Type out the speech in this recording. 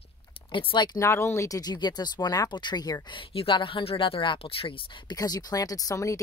It's like not only did you get this one apple tree here, you got 100 other apple trees because you planted so many.